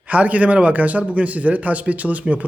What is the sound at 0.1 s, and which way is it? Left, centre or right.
A man's voice, right.